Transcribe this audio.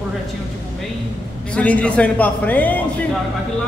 Projetinho tipo bem cilindrinho saindo pra frente. Nossa, aquilo lá.